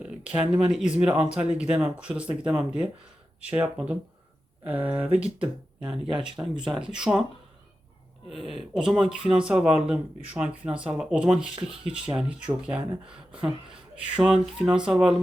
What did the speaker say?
Kendim hani İzmir'e, Antalya'ya gidemem, Kuşadası'na gidemem diye şey yapmadım. Ve gittim. Yani gerçekten güzeldi. Şu an o zamanki finansal varlığım, şu anki finansal varlığım, o zaman hiçlik hiç yani hiç yok yani. Şu anki finansal varlığım.